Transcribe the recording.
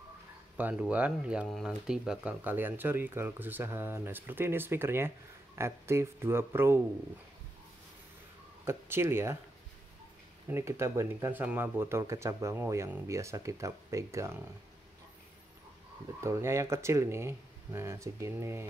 Panduan yang nanti bakal kalian cari kalau kesusahan. Nah, seperti ini speakernya, Active 2 Pro. Kecil ya. Ini kita bandingkan sama botol kecap bango yang biasa kita pegang. Botolnya yang kecil ini. Nah, segini.